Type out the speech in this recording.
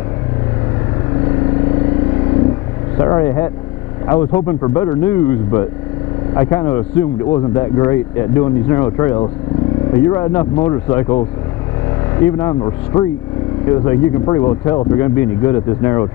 Sorry, I was hoping for better news, but I kind of assumed it wasn't that great at doing these narrow trails. But you ride enough motorcycles, even on the street, it was like you can pretty well tell if they're going to be any good at this narrow